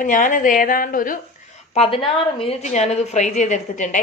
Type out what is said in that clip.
ഞാനിത് ഏതാണ്ട് ഒരു 16 മിനിറ്റ് ഞാനിത് ഫ്രൈ ചെയ്തെടുത്തിട്ടുണ്ട്.